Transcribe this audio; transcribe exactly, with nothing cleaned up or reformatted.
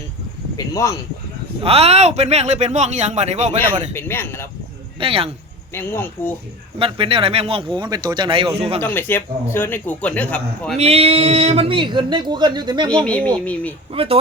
เป็นม่อง อ้าวเป็นแมงหรือเป็นม่องอีหยังบัดนี้เว้าไปแล้วบัดนี้ เป็นแมงครับ แมงหยัง แมงม่วงภู มันเป็นแนวไหนแมงม่วงผูมันเป็นตัวจังไหนเว้าสู่ฟัง ต้องไปเซฟ search ใน Google เด้อครับเพราะว่า มีมันมีขึ้นใน Google อยู่แต่แมงม่วง มี ผู มีมีมี มันเป็นตัว